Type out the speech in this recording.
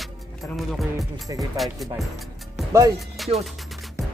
Tanong mo doon kay Mr. Kay Bye. Bye, shoes.